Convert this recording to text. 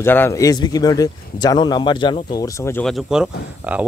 যারা SB community জানো, number জানো, তো ওর সঙ্গে যোগাযোগ করো।